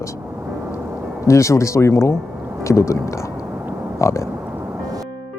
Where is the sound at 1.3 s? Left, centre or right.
Left.